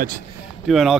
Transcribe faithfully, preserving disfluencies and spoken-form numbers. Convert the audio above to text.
Doing all